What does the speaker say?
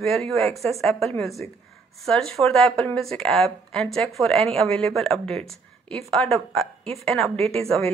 Where you access Apple Music. Search for the Apple Music app and check for any available updates. If an update is available.